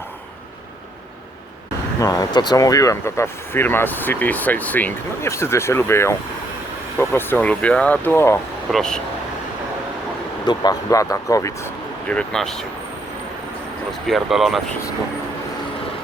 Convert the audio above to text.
No, to co mówiłem, to ta firma City Sightseeing. No nie wstydzę się, lubię ją. Po prostu ją lubię, a tu o, proszę. Dupa, blada, COVID-19. Rozpierdolone wszystko.